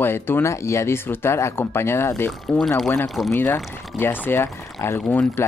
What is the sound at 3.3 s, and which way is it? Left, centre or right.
Speech, left.